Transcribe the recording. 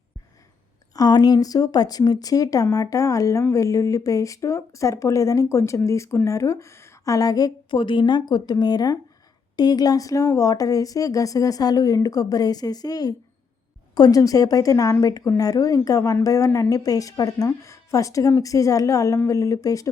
Onions, పచ్చిమిర్చి, టమాటా, అల్లం వెల్లుల్లి పేస్టు సరిపోలేదని కొంచెం తీసుకున్నారు. అలాగే పుదీనా, కొత్తిమీర, టీ గ్లాస్లో వాటర్ వేసి గసగసాలు, ఎండు కొబ్బరి వేసేసి కొంచెం సేపు అయితే నానబెట్టుకున్నారు. ఇంకా one by one అన్నీ పేస్ట్ పడుతున్నాం. ఫస్ట్గా మిక్సీ జార్లో అల్లం వెల్లుల్లి పేస్ట్.